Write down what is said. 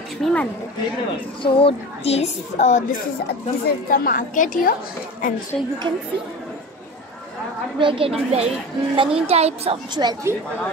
Lakshmi Mandir. So this is the market here, and so you can see we are getting very many types of jewelry.